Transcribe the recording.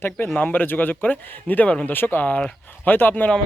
থাকবে, নাম্বারে যোগাযোগ করে নিতে পারবেন দর্শক। আর হয়তো আপনারা আমাকে